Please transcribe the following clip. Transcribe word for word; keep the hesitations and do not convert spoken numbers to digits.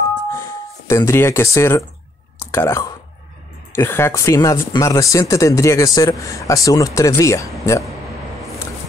Tendría que ser... Carajo. El hack free más, más reciente tendría que ser hace unos tres días, ¿ya?